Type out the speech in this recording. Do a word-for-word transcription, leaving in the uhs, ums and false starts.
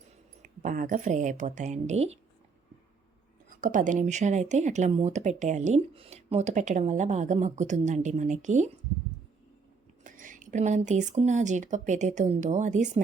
బాగా ఫ్రై అయిపోతాయండి. ఒక పది నిమిషాలు అయితే అట్లా మూత పెట్టేయాలి. మూత పెట్టడం వల్ల బాగా మగ్గుతుందండి మనకి. ఇప్పుడు మనం తీసుకున్న జీడిపప్పు ఏదైతే ఉందో అది.